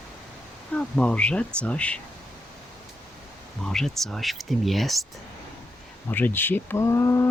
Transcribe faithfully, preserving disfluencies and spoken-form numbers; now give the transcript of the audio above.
No może coś, może coś w tym jest. Może dzisiaj po...